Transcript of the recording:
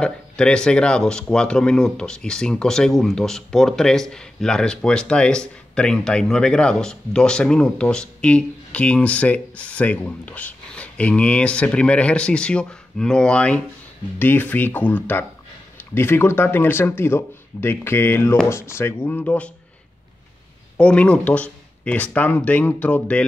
13 grados, 4 minutos y 5 segundos por 3, la respuesta es 39 grados, 12 minutos y 15 segundos. En ese primer ejercicio no hay dificultad. Dificultad en el sentido de que los segundos o minutos están dentro del